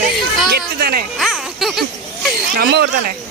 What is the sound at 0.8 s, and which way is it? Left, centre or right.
Music, right.